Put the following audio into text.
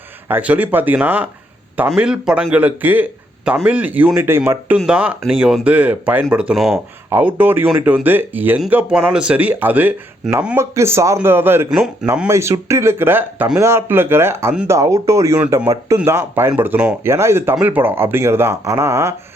Actually பார்த்தீங்கன்னா தமிழ் படங்களுக்கு தமிழ் யூனிட்டை மட்டும்தான் நீங்கள் வந்து பயன்படுத்தணும். அவுட்டோர் யூனிட் வந்து எங்கே போனாலும் சரி, அது நமக்கு சார்ந்ததாக தான் இருக்கணும். நம்மை சுற்றி இருக்கிற தமிழ்நாட்டில் இருக்கிற அந்த அவுட்டோர் யூனிட்டை மட்டும்தான் பயன்படுத்தணும். ஏன்னா இது தமிழ் படம் அப்படிங்கிறது தான். ஆனால்